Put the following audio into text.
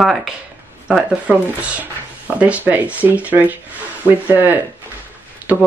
Back, like the front, like this bit, it's see-through with the